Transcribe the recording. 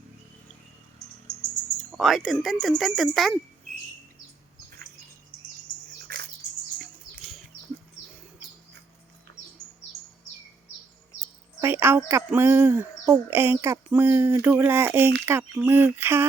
โอ้ยตื่นเต้นตื่นเต้นตื่นเต้น ไปเอากับมือ ปลูกเองกับมือ ดูแลเองกับมือค่ะ